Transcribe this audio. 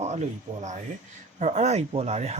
အဲ့လိုကြီးပေါ်လာတယ်အဲ့တော့အဲ့ဒါကြီးပေါ်လာတဲ့ဟာ။